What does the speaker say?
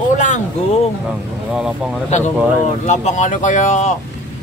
Oh, Langgung. Langgung, lapangane Langgung lor. Lapangane kaya.